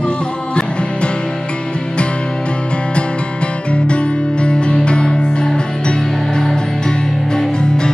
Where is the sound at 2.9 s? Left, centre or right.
Left.